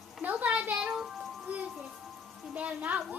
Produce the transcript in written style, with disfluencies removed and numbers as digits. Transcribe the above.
Nobody better lose this. You better not lose.